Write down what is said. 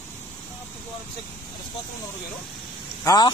Alas 4 na ro. Ha?